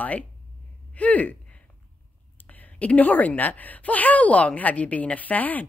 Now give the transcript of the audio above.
Who? Ignoring that, for how long have you been a fan?